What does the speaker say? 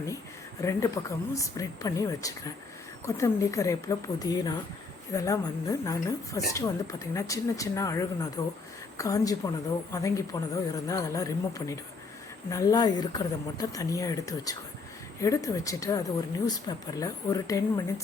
பண்ணி ரெண்டு பக்கமும் ஸ்ப்ரெட் பண்ணி வச்சுக்கிறேன். கொத்தமல்லி, கருவேப்பிலை, புதினா இதெல்லாம் வந்து நான் ஃபஸ்ட்டு வந்து பார்த்திங்கன்னா சின்ன சின்ன அழுகுனதோ காஞ்சி போனதோ வதங்கி போனதோ இருந்தால் அதெல்லாம் ரிமூவ் பண்ணிவிடுவேன். நல்லா இருக்கிறத மட்டும் தனியாக எடுத்து வச்சுக்குவேன். எடுத்து வச்சுட்டு அது ஒரு நியூஸ் பேப்பரில் ஒரு 10 மினிட்ஸ்.